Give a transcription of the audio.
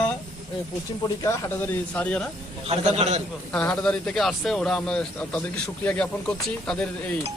পশ্চিম পটিকা হাটহাজারী সারিয়ানা, হ্যাঁ, হাটহাজারী থেকে আসছে ওরা। আমরা তাদেরকে শুকরিয়া জ্ঞাপন করছি তাদের এই।